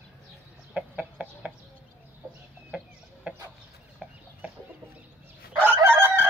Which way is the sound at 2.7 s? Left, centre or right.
Centre.